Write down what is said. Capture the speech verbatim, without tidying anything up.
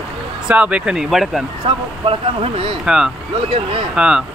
सब एखनी बड़कन। सब बड़कन में। हाँ। ललके में। हाँ।